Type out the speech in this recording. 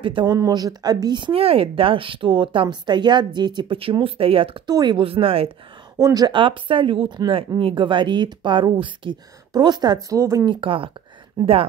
Это он, может, объясняет, да, что там стоят дети, почему стоят, кто его знает. Он же абсолютно не говорит по-русски, просто от слова никак. Да.